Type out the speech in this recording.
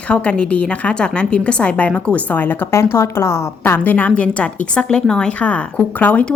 เข้ากันดีๆนะคะ จากนั้นพิมพ์ก็ใส่ใบมะกรูดซอยแล้วก็แป้งทอดกรอบ ตามด้วยน้ำเย็นจัดอีกสักเล็กน้อยค่ะคลุกเคล้าให้ทั่ว